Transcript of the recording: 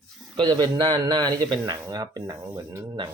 ก็จะเป็นด้านหน้านี่จะเป็นหนังนะครับ เป็นหนังเหมือนหนัง